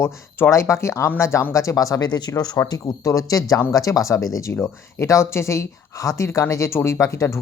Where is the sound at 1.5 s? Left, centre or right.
Left.